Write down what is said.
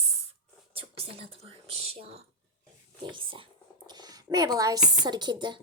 Çok güzel adı varmış ya. Neyse. Merhabalar sarı kedi.